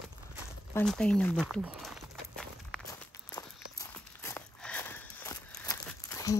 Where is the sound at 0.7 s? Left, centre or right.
Centre.